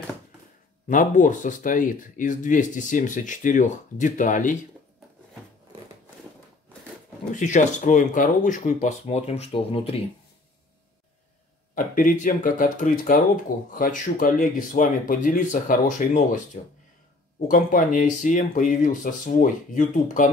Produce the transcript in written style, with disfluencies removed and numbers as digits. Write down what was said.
Набор состоит из 274 деталей. Ну, сейчас вскроем коробочку и посмотрим, что внутри. А перед тем, как открыть коробку, хочу, коллеги, с вами поделиться хорошей новостью. У компании ACM появился свой YouTube канал.